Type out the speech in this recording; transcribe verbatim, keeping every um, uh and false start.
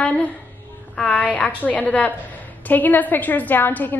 I actually ended up taking those pictures down, taking